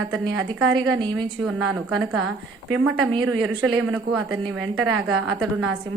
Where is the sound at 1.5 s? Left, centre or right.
Centre.